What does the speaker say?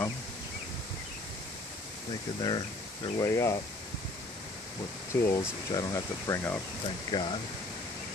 Making their way up with tools, which I don't have to bring up, thank God.